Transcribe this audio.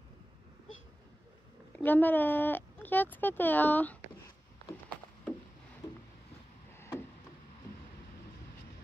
頑張れ。気をつけてよ。